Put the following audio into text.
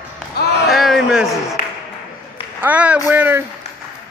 And he misses. All right, winner.